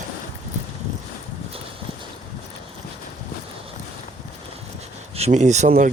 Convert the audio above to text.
Şimdi insanlar